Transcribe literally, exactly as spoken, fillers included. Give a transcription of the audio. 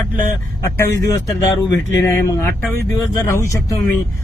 वाटलं अठ्ठावीस दिवस तर दारू भेटली नाही, मग अठ्ठावीस दिवस जर राहू शकतो मी.